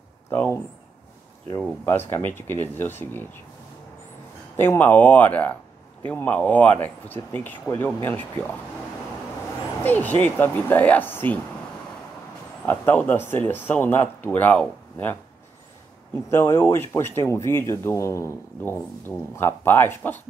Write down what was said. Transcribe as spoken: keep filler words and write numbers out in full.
Então, eu basicamente queria dizer o seguinte: tem uma hora, tem uma hora que você tem que escolher o menos pior. Tem jeito, a vida é assim. A tal da seleção natural, né? Então, eu hoje postei um vídeo de um, de um, de um rapaz, posso